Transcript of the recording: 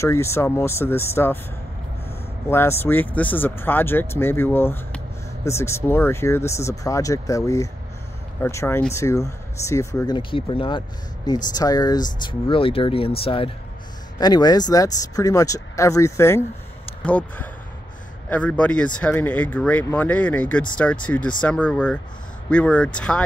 Sure you saw most of this stuff last week. This is a project. Maybe this Explorer here, this is a project that we are trying to see if we're going to keep or not. Needs tires. It's really dirty inside. Anyways, that's pretty much everything. Hope everybody is having a great Monday and a good start to December, where we were tied.